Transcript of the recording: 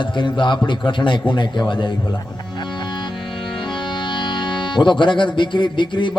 કરીને તો આપણી કઠણાઈ કોને કહેવા જાય ભલા. હું તો ખરેખર દીકરી દીકરી.